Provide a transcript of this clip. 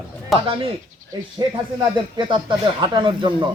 আগামী এই শেখ হাসিনাদের প্রেতাত্মাদের হাঁটানোর জন্য।